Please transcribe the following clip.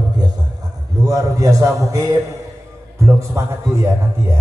Biasa, luar biasa. Mungkin belum semangat Bu ya nanti ya.